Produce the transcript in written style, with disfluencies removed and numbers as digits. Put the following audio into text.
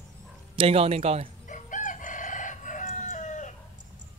Đây con, đây con nè.